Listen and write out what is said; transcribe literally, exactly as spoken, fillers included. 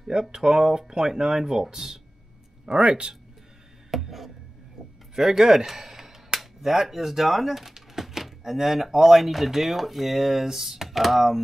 Yep, twelve point nine volts. All right. Very good. That is done. And then all I need to do is um,